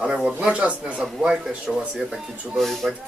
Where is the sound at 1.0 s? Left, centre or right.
Centre.